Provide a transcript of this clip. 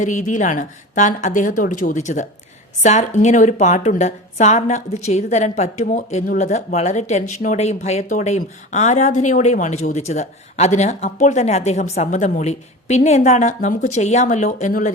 രീതിയിലാണ് താൻ അദ്ദേഹത്തോട് ചോദിച്ചത്. സാർ, ഇങ്ങനെ ഒരു പാട്ടുണ്ട്, സാറിന് ഇത് ചെയ്തു തരാൻ പറ്റുമോ എന്നുള്ളത് വളരെ ടെൻഷനോടെയും ഭയത്തോടെയും ആരാധനയോടെയുമാണ് ചോദിച്ചത്. അതിന് അപ്പോൾ തന്നെ അദ്ദേഹം സമ്മതം മൂളി. പിന്നെ എന്താണ്, നമുക്ക് ചെയ്യാമല്ലോ എന്നുള്ള.